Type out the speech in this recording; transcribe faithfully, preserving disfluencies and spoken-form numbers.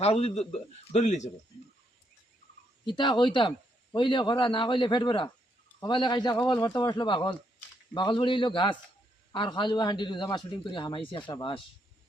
বুঝি ধরি লিছে। কিতা কইতাম, কইলে খরা, না কইলে ফেট ভরা। কপালে খাইছা কপাল ভরতে বসলো বাকল, বাকল পড়িল গাছ আর খালুয়া হান্ডি রোজা মাস শুটিং করে হামাইছি একটা বাস।